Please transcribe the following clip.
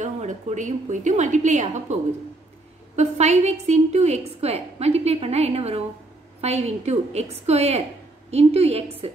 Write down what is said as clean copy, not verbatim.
டேர்மோட கூடயும் போயிட்டு மல்டிப்ளை ஆக போகுது. இப்போ 5x into x square multiply பண்ணால் என்ன வரும்? 5 into x square into x.